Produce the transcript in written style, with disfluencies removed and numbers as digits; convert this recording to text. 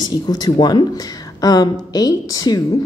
Equal to 1. A2.